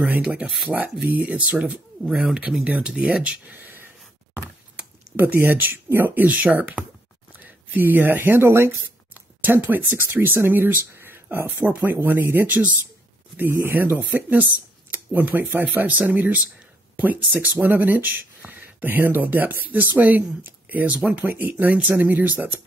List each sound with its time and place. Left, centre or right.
0.7 s speech: right
2.0 s speech: centre
2.6 s speech: centre
3.5 s a sound: right
4.7 s speech: right
6.3 s speech: centre